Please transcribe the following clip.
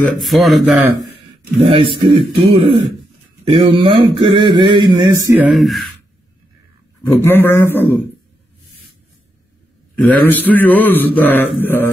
Fora da Escritura, eu não crerei nesse anjo. Foi o que o irmão Branham falou. Ele era um estudioso da